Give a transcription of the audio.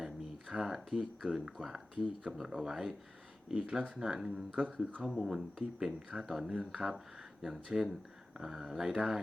มีค่าที่เกินกว่าที่กำหนดเอาไว้ อีกลักษณะหนึ่งก็คือข้อมูลที่เป็นค่าต่อเนื่องครับ อย่างเช่น รายได้